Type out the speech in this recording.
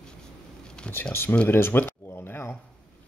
Let's see how smooth it is with the oil now.